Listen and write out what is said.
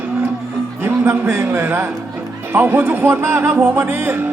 ยิ้มทั้งเพลงเลยนะ ขอบคุณทุกคนมากครับผมวันนี้